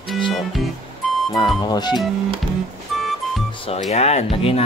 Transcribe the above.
So, mga kahoshi. So, yan. Lagay na.